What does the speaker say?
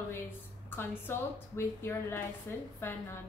Always consult with your licensed financial.